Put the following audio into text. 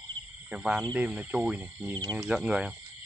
Cái ván đêm nó trôi này, nhìn thấy giận người không?